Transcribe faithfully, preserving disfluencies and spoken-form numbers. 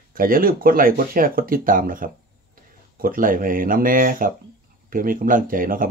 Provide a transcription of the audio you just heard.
ก็อย่าลืมกดไลค์กดแชร์กดติดตามนะครับ กดไลค์ไปนำแน่ครับ เพื่อมีกำลังใจเนาะครับ